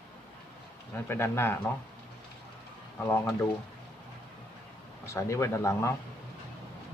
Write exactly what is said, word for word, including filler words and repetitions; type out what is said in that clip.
นั่นเป็นด้านหน้าเนาะ มาลองกันดู เอาสายนี้ไว้ด้านหลังเนาะ